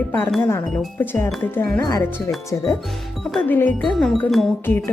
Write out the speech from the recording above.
പറഞ്ഞതാണല്ലോ, ഉപ്പ് ചേർത്തിട്ടാണ് അരച്ച് വെച്ചത്. അപ്പോൾ ഇതിലേക്ക് നമുക്ക് നോക്കിയിട്ട്